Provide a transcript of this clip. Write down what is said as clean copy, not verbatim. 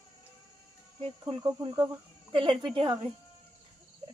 ফুলকো ফুলকো তেলের পিঠে হবে।